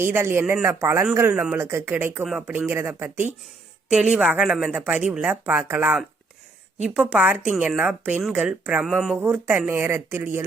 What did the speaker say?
செய்தால் என்னென்ன பலன்கள் நம்மளுக்கு கிடைக்கும் அப்படிங்கிறத பற்றி தெளிவாக நம்ம இந்த பதிவில் பார்க்கலாம். இப்போ பார்த்தீங்கன்னா பெண்கள் பிரம்ம முகூர்த்த நேரத்தில்.